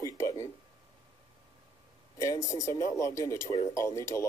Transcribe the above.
Tweet button. And since I'm not logged into Twitter, I'll need to log